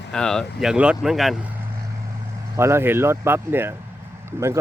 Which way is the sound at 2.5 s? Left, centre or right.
Centre.